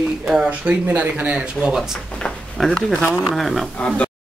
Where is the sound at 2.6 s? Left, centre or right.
Centre.